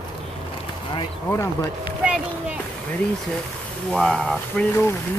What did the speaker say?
All right, hold on, bud. Spreading it. Ready, set. Wow, spread it over, dude.